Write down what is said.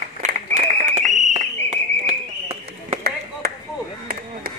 Eko Kuku.